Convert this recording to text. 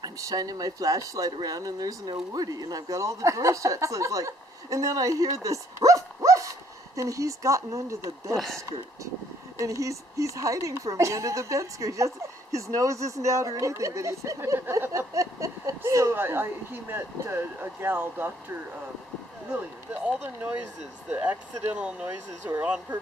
I'm shining my flashlight around and there's no Woody, and I've got all the doors shut, so it's like, and then I hear this, woof, woof, and he's gotten under the bed skirt, and he's hiding from me under the bed skirt. His nose isn't out or anything, but he's coming up. So he met a gal, Dr. Williams. All the noises, the accidental noises were on purpose.